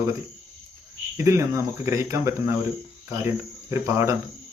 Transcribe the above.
പുരോഗതി. ഇതിൽ നിന്ന് നമുക്ക് ഗ്രഹിക്കാൻ പറ്റുന്ന ഒരു കാര്യമുണ്ട്, ഒരു പാഠമുണ്ട്.